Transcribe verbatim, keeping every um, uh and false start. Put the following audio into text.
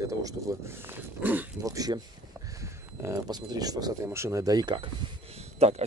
Для того, чтобы вообще э, посмотреть, что с этой машиной, да и как. Так, а